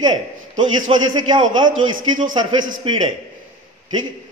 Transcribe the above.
है, तो इस वजह से क्या होगा, जो इसकी जो सरफेस स्पीड है, ठीक।